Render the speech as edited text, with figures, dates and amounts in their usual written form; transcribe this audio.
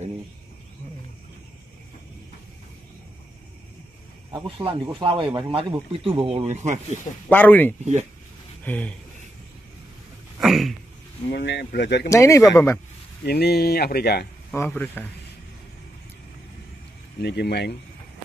Ini. Aku selang juga selawe, Mas, mati mbok 7 mbok 8 mati. Waru ini. Iya. Mene belajar. Nah, ini Pak Bambang. Ini Afrika. Oh, Afrika. Ini Kimeng.